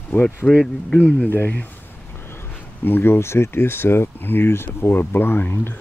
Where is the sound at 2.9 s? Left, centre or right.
Left.